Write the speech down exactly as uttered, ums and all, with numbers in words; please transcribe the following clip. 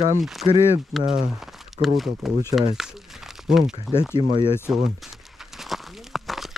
Конкретно круто получается. Вон-ка, дядя Тима, я он.